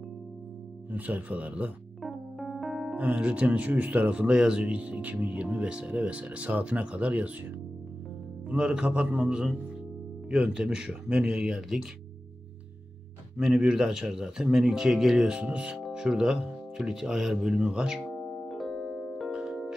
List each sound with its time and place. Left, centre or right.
0.9 s speech: centre
2.0 s piano: centre
3.0 s speech: centre
8.5 s speech: centre
13.4 s speech: centre
18.0 s keyboard: centre
19.3 s music: centre